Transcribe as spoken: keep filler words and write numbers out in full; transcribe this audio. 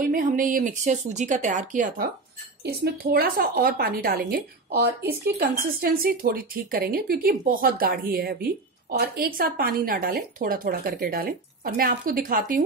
में हमने ये मिक्सचर सूजी का तैयार किया था, इसमें थोड़ा सा और पानी डालेंगे और इसकी कंसिस्टेंसी थोड़ी ठीक करेंगे क्योंकि बहुत गाढ़ी है अभी। और एक साथ पानी ना डालें, थोड़ा थोड़ा करके डालें। और मैं आपको दिखाती हूँ।